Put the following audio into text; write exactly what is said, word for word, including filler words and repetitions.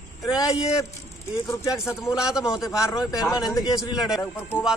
अरे ये एक रुपया का सतमूला तो बहुत फार रोए पहलवान हिंद केसरी लड़े ऊपर को बात।